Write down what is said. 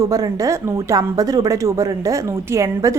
Tuber ഉണ്ട്, 150 രൂപയുടെ tuber ഉണ്ട്, 180.